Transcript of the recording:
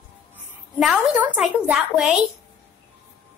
Naomi, don't cycle that way.